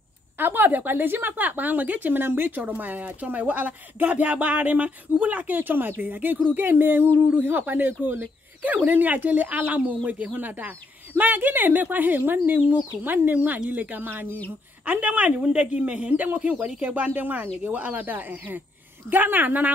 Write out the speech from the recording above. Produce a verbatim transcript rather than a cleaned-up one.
Agbọghọbịa kwa lejimakwa akpa nwa gị echemana mgbe ị chọrọ ma ya achọ ma iwe ala ga-abịa gbagharịma ugbula aka ịchọ ma be ya ga-eguru ga-eme ururu ihe ọkwa na ego ole ka e were na ya jele ala ma onwe gị hụ na daa. Ma gị na-emekwa ihe nwanne m nwoke, nwanne m nwaanyị lega m anya ihu. A ndị nwaanyị bụ ndị gị imeghe, ndị nwoke nwekwara ike gba ndị nwaanyị gị ala daa ehe gaa na-anara.